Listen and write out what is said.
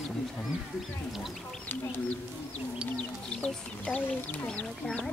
Estoy.